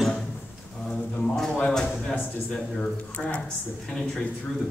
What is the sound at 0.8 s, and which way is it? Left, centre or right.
Speech, centre.